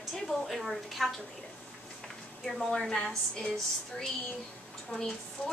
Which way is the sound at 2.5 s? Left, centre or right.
Centre.